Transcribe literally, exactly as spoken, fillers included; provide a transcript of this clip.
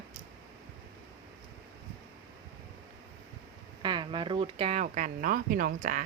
อ่ามารูดเก้ากันเนาะพี่น้องจ๋า